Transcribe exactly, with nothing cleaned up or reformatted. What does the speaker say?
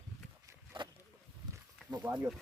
เมื่อวานหยด